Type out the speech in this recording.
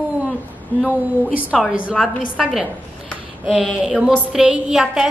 no Stories lá do Instagram. Eu mostrei e até